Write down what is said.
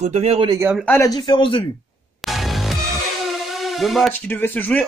Redevient relégable à la différence de but. Le match qui devait se jouer